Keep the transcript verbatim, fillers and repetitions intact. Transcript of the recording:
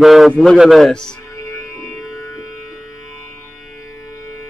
Girls, look at this.